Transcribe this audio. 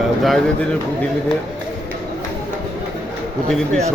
জায়েদিনের প্রতিনিধি।